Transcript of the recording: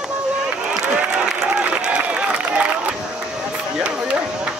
Yeah, oh yeah.